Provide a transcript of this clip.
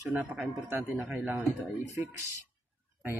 So napaka-importante na kailangan ito ay i-fix. Ayan.